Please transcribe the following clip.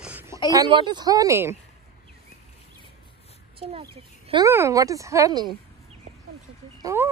And what is her name? What is her name? Oh.